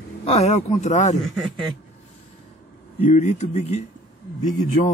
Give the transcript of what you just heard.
Ah, é, ao contrário. Yurito Big John.